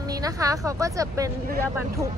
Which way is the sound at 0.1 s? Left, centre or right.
Centre.